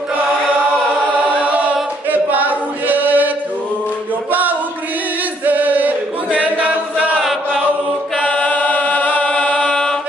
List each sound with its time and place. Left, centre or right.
2.0 s choir: right
4.3 s choir: right
5.4 s chant: right
8.2 s chant: left
9.3 s chant: centre